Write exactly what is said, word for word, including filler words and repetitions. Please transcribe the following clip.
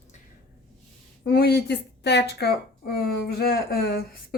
Мої тістечка вже.